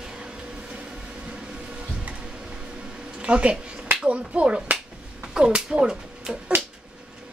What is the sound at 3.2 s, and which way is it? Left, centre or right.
Speech, right.